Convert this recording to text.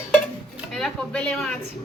এই দেখো বেলে মাছ।